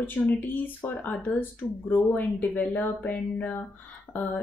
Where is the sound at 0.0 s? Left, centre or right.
Left.